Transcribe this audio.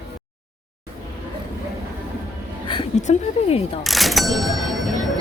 2,800엔이다.